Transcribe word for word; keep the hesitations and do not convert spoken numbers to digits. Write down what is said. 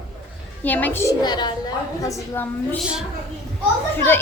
Yemek için herhalde hazırlanmış. Şurada.